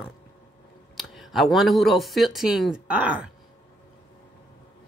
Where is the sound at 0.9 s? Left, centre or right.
Centre.